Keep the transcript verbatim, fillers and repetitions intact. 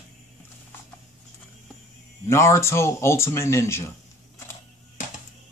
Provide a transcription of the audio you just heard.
Naruto Ultimate Ninja.